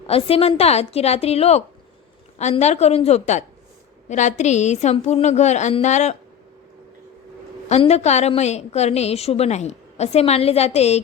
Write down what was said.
असे म्हणतात की रात्री लोक अंधार करून झोपतात. रात्री संपूर्ण घर अंधकारमय करणे शुभ नाही असे मानले जाते.